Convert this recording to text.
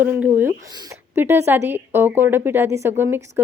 करून घेऊ. पीठच आधी कोरडं पीठ आधी सगळं मिक्स.